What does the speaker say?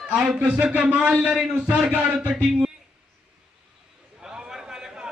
او که څه کمال لرې نو سر ګاډو ته ټینګ.